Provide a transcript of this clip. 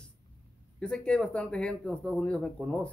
Yo sé que hay bastante gente en los Estados Unidos me conoce.